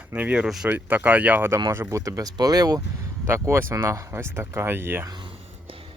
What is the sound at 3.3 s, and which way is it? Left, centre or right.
Speech, right.